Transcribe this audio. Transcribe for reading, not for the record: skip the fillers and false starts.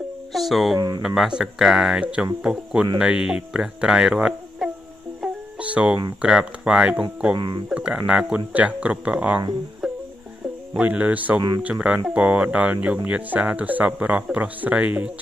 សូមនមស្ការចំពោះគុណនៃព្រះត្រៃរតន៍ សូមក្រាបថ្វាយបង្គំព្រះករុណាគុណចាស់គ្រប់ព្រះអង្គ។ មួយលើសូមចម្រើនពរដល់ញោមញាតិសាធុសប្បុរសប្រុសស្រី។